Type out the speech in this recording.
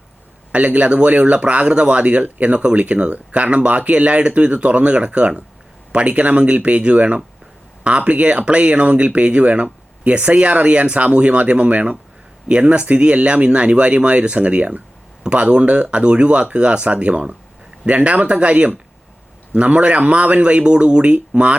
അല്ലെങ്കിൽ അതുപോലെയുള്ള പ്രാകൃതവാദികൾ എന്നൊക്കെ വിളിക്കുന്നത്. കാരണം ബാക്കി എല്ലായിടത്തും ഇത് തുറന്നു കിടക്കുകയാണ്. പഠിക്കണമെങ്കിൽ പേജ് വേണം, അപ്ലൈ ചെയ്യണമെങ്കിൽ പേജ് വേണം, SIR അറിയാൻ സാമൂഹ്യ മാധ്യമം വേണം എന്ന സ്ഥിതിയെല്ലാം ഇന്ന് അനിവാര്യമായൊരു സംഗതിയാണ്. അപ്പോൾ അതുകൊണ്ട് അത് ഒഴിവാക്കുക അസാധ്യമാണ്. രണ്ടാമത്തെ കാര്യം, നമ്മളൊരു അമ്മാവൻ വൈബോടുകൂടി മാറി.